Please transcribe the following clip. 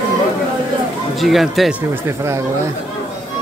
Gigantesche queste fragole, eh.